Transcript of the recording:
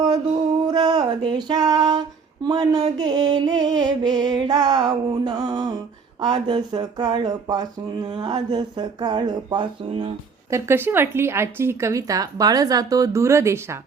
दूर देशा, मन गेले वेडावून, आज सकाळपासून, आज सकाळपासून. तर कशी वाटली आजची ही कविता बाळ जातो दूर देशा?